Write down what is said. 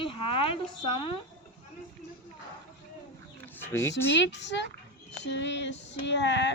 Had some sweets. Sweets. She had.